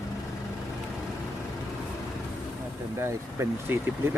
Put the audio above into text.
เติมได้เป็น 40 ลิตร